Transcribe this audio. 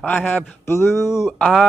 I have blue